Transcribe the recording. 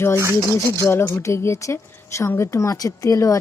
জল দিয়ে দিয়েছি, জলও ফুটে গিয়েছে, সঙ্গে একটু মাছের তেলও।